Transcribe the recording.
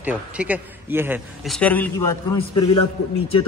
हो, ठीक है। ये है स्पेयर व्हील की बात करूँ, स्पेयर व्हील आपको नीचे।